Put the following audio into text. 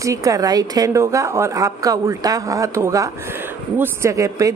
जी का right hand होगा और आपका उल्टा हाथ होगा, उस जगह पे।